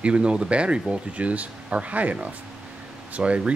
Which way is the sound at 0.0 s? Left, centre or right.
Right.